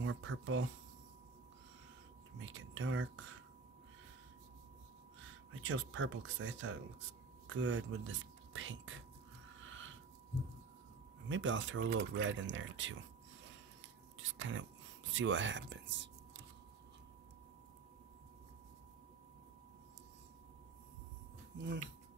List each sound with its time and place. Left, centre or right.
0.0 s speech: right
2.3 s speech: right
5.5 s speech: right
9.6 s a sound: right
11.2 s speech: right
14.1 s speech: right